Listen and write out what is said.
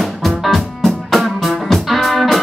(no speech)